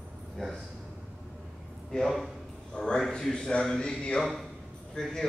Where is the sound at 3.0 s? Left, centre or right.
Centre.